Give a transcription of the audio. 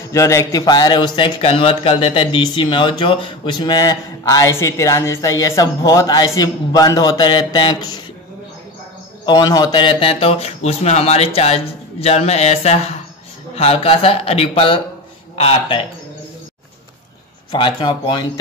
जो रेक्टिफायर है उससे कन्वर्ट कर देता है डीसी में, और जो उसमें आईसी ट्रांजिस्टर ये सब बहुत आईसी बंद होते रहते हैं, ऑन होते रहते हैं, तो उसमें हमारे चार्जर में ऐसा हल्का सा रिपल आता है। पांचवा पॉइंट।